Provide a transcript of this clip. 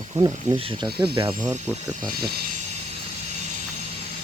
তখন আপনি সেটাকে ব্যবহার করতে পারবেন।